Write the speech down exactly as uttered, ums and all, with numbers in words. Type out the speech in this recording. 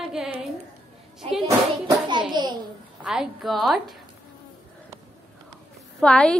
Again. She can take it again. I got five.